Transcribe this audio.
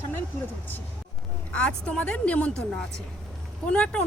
সামনে আমি তুলে ধরছি। আজ তোমাদের নেমন্তন্ন আছে কোনো একটা।